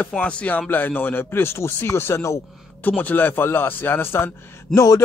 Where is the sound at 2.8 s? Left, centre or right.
Left.